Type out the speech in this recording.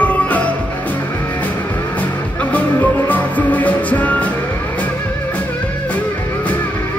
Roll up. I'm gonna roll on through your town.